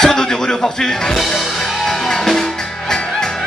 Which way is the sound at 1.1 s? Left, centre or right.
Centre.